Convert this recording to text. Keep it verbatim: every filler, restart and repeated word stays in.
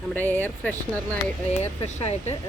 നമ്മുടെ air ഫ്രഷ്നറിനായി air ഫ്രഷായിട്ട്.